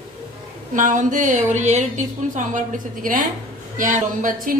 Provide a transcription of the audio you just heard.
நான் வந்து ஒரு 7 டீஸ்பூன் சாம்பார் பொடி சேர்த்திக்கிறேன். ஏன் ரொம்ப சின்ன.